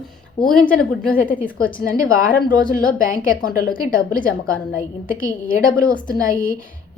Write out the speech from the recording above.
ఊహించని good news అయితే తీసుకొచ్చిందండి. వారం రోజుల్లో బ్యాంక్ అకౌంట్లలోకి డబ్బులు జమ కానున్నాయి. ఇంతకీ ఏ డబ్బులు వస్తున్నాయి?